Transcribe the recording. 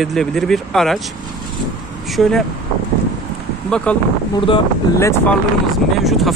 Edilebilir bir araç. Şöyle bakalım, burada led farlarımız mevcut.